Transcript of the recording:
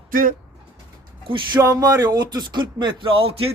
Kuş şu an var ya 30-40 metre 6-7.